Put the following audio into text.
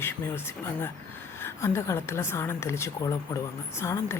விஷயமே யோசிப்பாங்க. அந்த காலத்தில் சாணம் தெளித்து கோலம் போடுவாங்க. சாணம்.